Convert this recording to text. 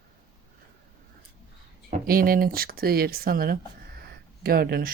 İğnenin çıktığı yeri sanırım gördünüz.